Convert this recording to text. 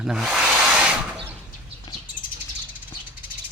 นะครับ